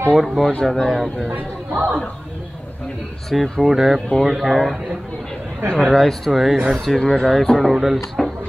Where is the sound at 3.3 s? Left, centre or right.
Centre.